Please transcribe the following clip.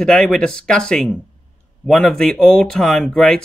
Today we're discussing one of the all-time greats.